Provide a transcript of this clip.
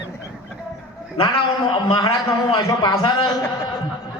ના ના, હું મહારાજ નો હું આશો પાછા.